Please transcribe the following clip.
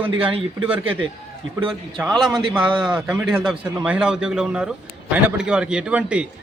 ఉంది. కానీ ఇప్పటి వరకు చాలామంది మా కమ్యూనిటీ హెల్త్ ఆఫీసర్లు మహిళా ఉద్యోగులు ఉన్నారు. అయినప్పటికీ వారికి ఎటువంటి